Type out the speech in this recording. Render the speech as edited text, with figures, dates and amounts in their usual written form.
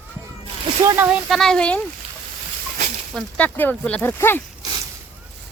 सोडणं होईन का नाही होईन, पण टाकते बघ तुला तर काय.